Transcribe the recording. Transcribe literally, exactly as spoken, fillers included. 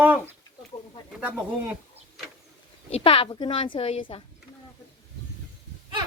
อง กินตำบักหุ่ง อีป้าเพิ่นคือนอนเชยอยู่ซะ